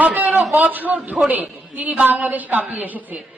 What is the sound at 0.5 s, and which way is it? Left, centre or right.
A woman's voice, right.